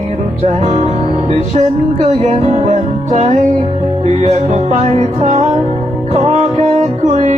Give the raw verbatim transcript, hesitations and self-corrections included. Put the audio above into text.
รู้ใจ แต่ฉันก็ยังหวั่นใจ ก็อยากเข้าไปทักขอแค่คุย